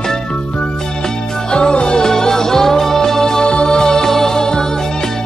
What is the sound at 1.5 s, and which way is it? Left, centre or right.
Music, left.